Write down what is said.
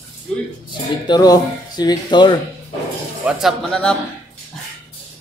Si Victor oh, si Victor. What's up, mananap?